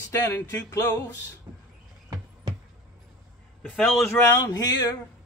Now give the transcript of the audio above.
Standing too close. The fellas round here.